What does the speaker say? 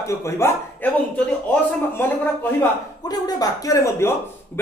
କହିବା। ଏବଂ ଯଦି ମନେକର କହିବା ଗୋଟେ ଗୋଟେ ବାକ୍ୟରେ ମଧ୍ୟ।